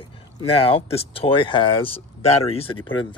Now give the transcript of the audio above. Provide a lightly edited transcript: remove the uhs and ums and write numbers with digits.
Now, this toy has batteries that you put in.